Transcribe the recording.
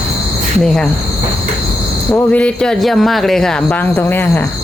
นี่ค่ะ โอ้วิลิตยอดเยี่ยมมากเลยค่ะ บังตรงเนี้ยค่ะ